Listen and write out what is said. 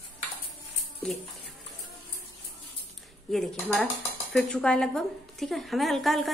ये देखिए हमारा फिट चुका है लगभग, ठीक है। हमें हल्का हल्का।